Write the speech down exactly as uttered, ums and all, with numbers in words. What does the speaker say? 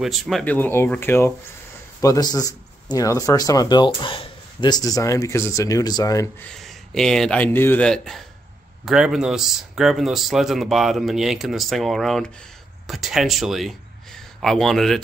Which might be a little overkill, but this is, you know, the first time I built this design because it's a new design, and I knew that grabbing those grabbing those sleds on the bottom and yanking this thing all around, potentially, I wanted it.